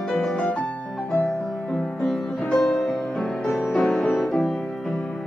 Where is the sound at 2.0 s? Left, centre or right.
Centre.